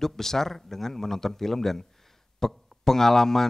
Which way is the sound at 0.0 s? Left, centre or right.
Centre.